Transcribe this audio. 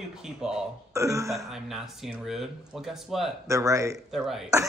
You people think that I'm nasty and rude. Well, guess what? They're right. They're right.